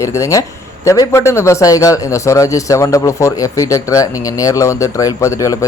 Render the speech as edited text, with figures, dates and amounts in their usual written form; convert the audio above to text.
இருக்குதுங்க. தேவைப்பட்ட விவசாயிகள் இந்த ஸ்வராஜ் 744 FE டிராக்டரை நீங்கள் நேரில் வந்து ட்ரையல் பார்த்துட்டு வேலை.